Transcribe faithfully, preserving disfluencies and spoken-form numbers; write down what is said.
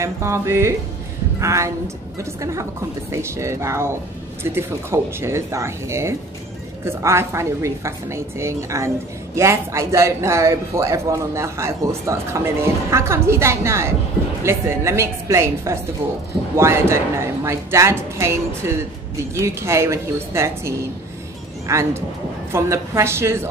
I'm Babu, and we're just gonna have a conversation about the different cultures that are here, because I find it really fascinating. And yes, I don't know, before everyone on their high horse starts coming in, how comes you don't know? Listen, let me explain first of all why I don't know. My dad came to the U K when he was thirteen, and from the pressures